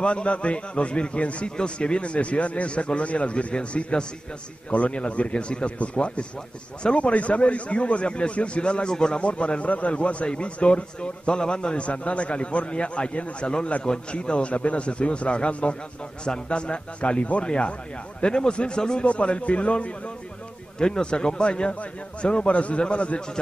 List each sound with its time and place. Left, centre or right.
0.0 s a man's voice: left
19.0 s a man's voice: left